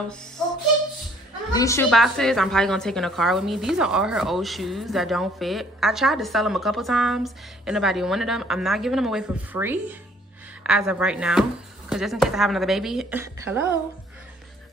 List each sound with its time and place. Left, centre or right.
1.5 s a woman's voice: centre